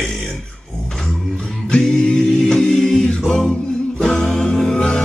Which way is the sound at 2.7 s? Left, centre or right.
Centre.